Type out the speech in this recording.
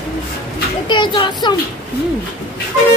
It is awesome.